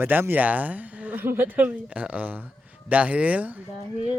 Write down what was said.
Madam Ya? Madam. Oo. Dahil? Dahil.